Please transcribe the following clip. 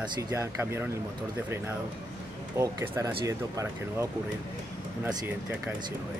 Si ya cambiaron el motor de frenado o qué están haciendo para que no va a ocurrir un accidente acá en Siloé.